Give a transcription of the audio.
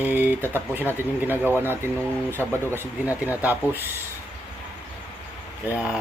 Tatapusin natin yung ginagawa natin nung Sabado kasi hindi natin natapos. Kaya